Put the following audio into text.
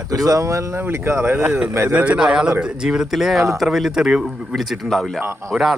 സാമുവലിനെ വിളിക്കാം, അതായത് എന്ന് വെച്ചാൽ അയാൾ ജീവിതത്തിലെ അയാൾ ഇത്ര വലിയ തെറി വിളിച്ചിട്ടുണ്ടാവില്ല ഒരാൾ.